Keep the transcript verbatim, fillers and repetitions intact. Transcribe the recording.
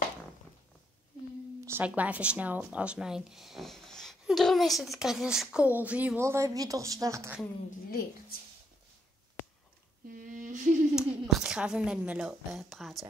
Zal ik maar even snel als mijn droommeester te kijken naar school. Zie je wel, heb je toch slecht geleerd. Wacht, ik ga even met Mello uh, praten.